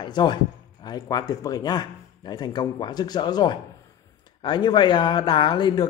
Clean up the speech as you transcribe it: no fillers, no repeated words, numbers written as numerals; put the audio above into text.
Rồi. Đấy, quá tuyệt vời nhá. Đấy, thành công quá rực rỡ rồi. Đấy, như vậy đã lên được.